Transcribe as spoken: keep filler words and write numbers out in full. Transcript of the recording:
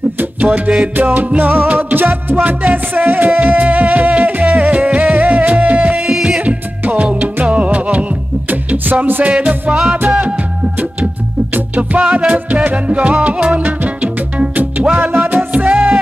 For they don't know just what they say. Oh no. Some say the father, the father's dead and gone, while others say.